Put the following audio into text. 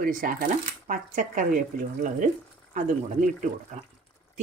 ഒരു ശകലം പച്ചക്കറിവേപ്പിലുള്ളവർ അതും കൂടെ ഒന്ന് ഇട്ട് കൊടുക്കണം.